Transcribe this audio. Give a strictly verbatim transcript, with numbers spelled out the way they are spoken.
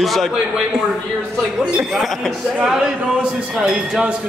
He's like, played way more years. It's like, what are you saying? Scotty, don't listen to Scotty. He's jealous.